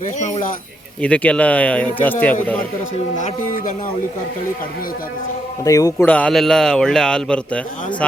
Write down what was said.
ರೇಷ್ಮೆ ಹುಳ. ಇದಕ್ಕೆಲ್ಲ ಜಾಸ್ತಿ ಆಗ್ಬಿಟ್ಟವ್ರೆ. ಮಾಡ್ತಾರೆ ಸರ್. ಇವು ನಾಟಿ ದನ ಹಳ್ಳಿಕಾರ್ ತಳಿ ಕಡಿಮೆ ಆಯ್ತಾ ಇದೆ ಸರ್. ಮತ್ತು ಇವು ಕೂಡ ಹಾಲೆಲ್ಲ ಒಳ್ಳೆ ಹಾಲು ಬರುತ್ತೆ.